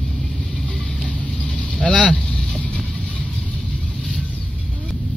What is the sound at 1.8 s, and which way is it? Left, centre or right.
Vehicle, left.